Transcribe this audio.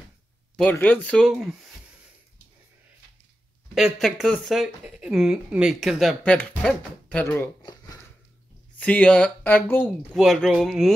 Por eso esta casa me queda perfecta, pero si hago un cuadro.